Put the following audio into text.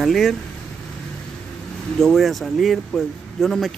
Salir. Yo voy a salir, pues yo no me